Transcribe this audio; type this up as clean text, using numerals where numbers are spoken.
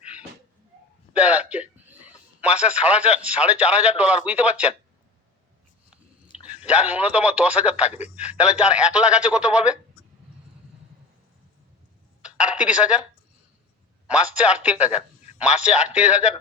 দাঁড়াচ্ছে মাসে $4,500, বুঝতে পারছেন? যার ন্যূনতম 10,000 থাকবে, তাহলে যার 1 লাখ আছে কত পাবে? 38,000 মাসে, 38,000 মাসে, 38,000।